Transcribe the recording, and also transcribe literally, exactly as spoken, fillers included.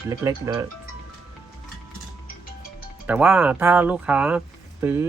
เล็กๆนะ แต่ว่าถ้าลูกค้าซื้